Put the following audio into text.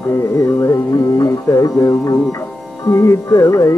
దేవయీ తగవు. తీర్థవై.